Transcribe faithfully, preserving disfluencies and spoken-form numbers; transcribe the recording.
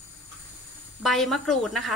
ใบมะกรูดนะคะ